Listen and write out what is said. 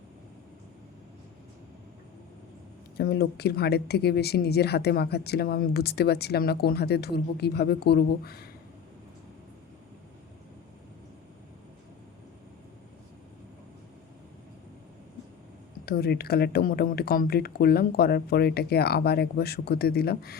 আমি লক্ষ্মীর ভাঁড়ের থেকে বেশি নিজের হাতে মাখাচ্ছিলাম, আমি বুঝতে পারছিলাম না কোন হাতে ধরবো, কীভাবে করব। তো রেড কালারটাও মোটামুটি কমপ্লিট করলাম। করার পরে এটাকে আবার একবার শুকোতে দিলাম।